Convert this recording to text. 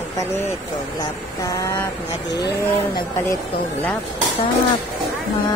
Nagpalit ko laptop nga deal, nagpalit ko laptop. Mga